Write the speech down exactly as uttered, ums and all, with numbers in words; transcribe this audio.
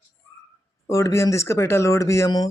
ఓడి బియ్యం తీసుకుపోయేటోళ్ళు ఓడి బియ్యము.